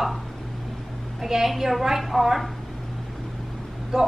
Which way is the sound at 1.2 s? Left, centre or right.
Centre.